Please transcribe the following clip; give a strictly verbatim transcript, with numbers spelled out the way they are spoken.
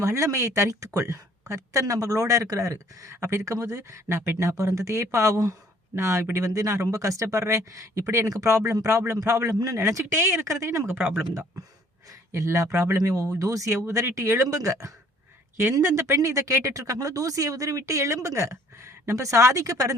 வல்லமையை தரித்துக்கொள். கர்த்தர் நம்மளோட இருக்கிறாரு. அப்படி இருக்கும்போது நான் பெண்ணா பிறந்ததே பாவம், நான் இப்படி வந்து நான் ரொம்ப கஷ்டப்படுறேன், இப்படி எனக்கு ப்ராப்ளம் ப்ராப்ளம் ப்ராப்ளம்னு நினச்சிக்கிட்டே இருக்கிறதே நமக்கு ப்ராப்ளம் தான். எல்லா ப்ராப்ளமையும் தூசியை உதறிட்டு எழும்புங்க. எந்தெந்த பெண் இதை கேட்டுட்டு இருக்காங்களோ தூசியை உதறி விட்டு எழும்புங்க. நம்ம சாதிக்க பிறந்த.